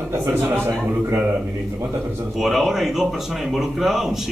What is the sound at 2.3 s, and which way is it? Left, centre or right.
A man's voice, centre.